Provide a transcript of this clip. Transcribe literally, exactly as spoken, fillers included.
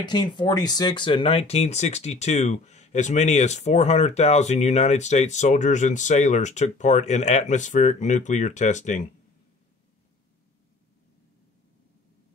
nineteen forty-six and nineteen sixty-two, as many as four hundred thousand United States soldiers and sailors took part in atmospheric nuclear testing.